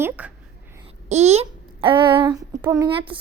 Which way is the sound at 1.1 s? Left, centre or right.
Right.